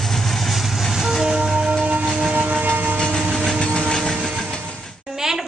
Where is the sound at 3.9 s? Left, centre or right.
Centre.